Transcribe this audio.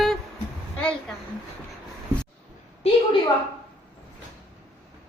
Welcome. Tea ಕುಡಿಯುವ.